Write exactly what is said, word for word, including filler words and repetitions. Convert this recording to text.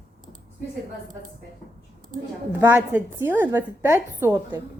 В смысле двадцять двадцять п'ять? двадцять цілих двадцять п'ять сотих.